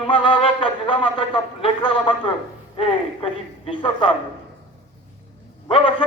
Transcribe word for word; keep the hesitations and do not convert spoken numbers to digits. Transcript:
जन्माला आलं त्या जिजामाताच्या लेकराला मात्र हे कधी विसरता आलं नाही. वय वर्ष.